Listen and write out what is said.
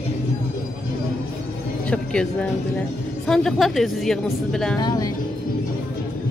Çox gözəldirlər. Sancaqlar da özünüz yığmısınız belə. Bəli.